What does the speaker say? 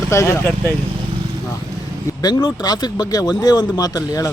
ಕಟ್ತಾ ಇದ್ದೀರಾ? ಕಟ್ತಾ ಇದ್ದೀವಿ. ಹಾಂ. ಬೆಂಗಳೂರು ಟ್ರಾಫಿಕ್ ಬಗ್ಗೆ ಒಂದೇ ಒಂದು ಮಾತಲ್ಲಿ ಹೇಳೋದು.